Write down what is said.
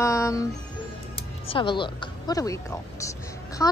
Let's have a look. What do we got?